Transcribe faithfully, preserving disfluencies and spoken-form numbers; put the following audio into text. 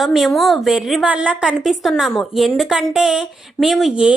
మేము వెర్రి వాళ్ళ కనిపిస్తున్నాము, ఎందుకంటే మేము ఏ.